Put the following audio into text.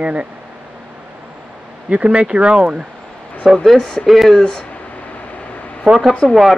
In it. You can make your own. So this is 4 cups of water.